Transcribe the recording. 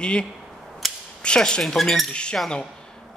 I przestrzeń pomiędzy ścianą.